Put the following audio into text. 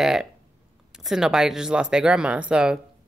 That to nobody that just lost their grandma. So.